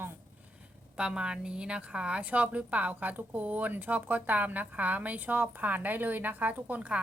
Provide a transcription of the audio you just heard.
ประมาณนี้นะคะ ชอบหรือเปล่าคะทุกคนชอบก็ตามนะคะ ไม่ชอบผ่านได้เลยนะคะ ทุกคนค่ะ